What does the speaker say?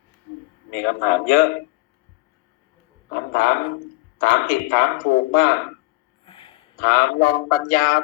มีคำถามเยอะ คำถามถามผิดถามถูกบ้าง ถามลองปัญญา